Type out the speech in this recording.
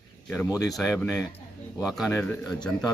ત્યારે મોદી સાહેબને વાંકાનેર જનતા.